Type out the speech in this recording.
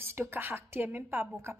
Si to karakter mem pa bon, kapav